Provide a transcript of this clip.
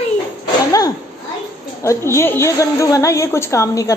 है ना। और ये गंदू है ना, ये कुछ काम नहीं करता।